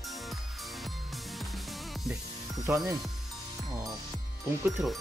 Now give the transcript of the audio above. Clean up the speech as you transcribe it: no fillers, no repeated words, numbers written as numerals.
네, 우선은 몸 끝으로.